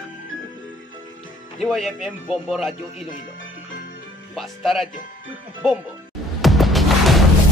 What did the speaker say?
DYFM Bombo Radyo Iloilo. Basta Radyo Bombo.